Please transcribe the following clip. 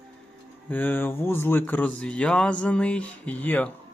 Вузлик розв'язаний, є.